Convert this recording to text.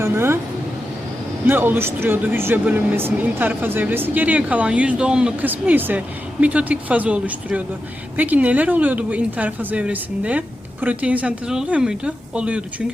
Oranını oluşturuyordu hücre bölünmesinin interfaz evresi. Geriye kalan %10'luk kısmı ise mitotik fazı oluşturuyordu. Peki neler oluyordu bu interfaz evresinde? Protein sentezi oluyor muydu? Oluyordu. Çünkü